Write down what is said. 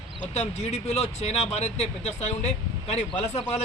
మొత్తం జీడిపిలో చైనా భారతే పెద్ద స్థాయి ఉండే, కానీ వలస.